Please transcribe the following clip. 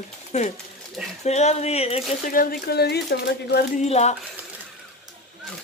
Se guardi quello lì sembra che guardi di là.